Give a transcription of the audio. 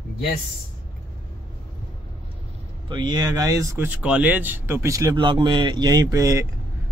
Yes. तो ये है गाइस कुछ कॉलेज। तो पिछले ब्लॉग में यहीं पे।